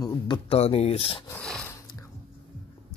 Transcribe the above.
بطانيس.